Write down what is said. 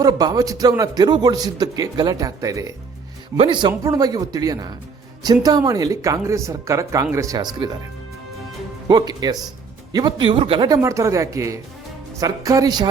ಅವರ ಭಾವಚಿತ್ರವನ್ನು ತೆರವುಗೊಳಿಸಿದ್ದಕ್ಕೆ ಗಲಾಟೆ ಆಗ್ತಾ ಇದೆ. ಬನ್ನಿ, ಸಂಪೂರ್ಣವಾಗಿ ಇವತ್ತು ತಿಳಿಯೋಣ. ಚಿಂತಾಮಣಿಯಲ್ಲಿ ಕಾಂಗ್ರೆಸ್ ಸರ್ಕಾರ, ಕಾಂಗ್ರೆಸ್ ಶಾಸಕರಿದ್ದಾರೆ. ಓಕೆ, ಎಸ್, ಇವತ್ತು ಇವರು ಗಲಾಟೆ ಮಾಡ್ತಾ ಇರೋದು ಯಾಕೆ? ಸರ್ಕಾರಿ ಶಾಲೆ.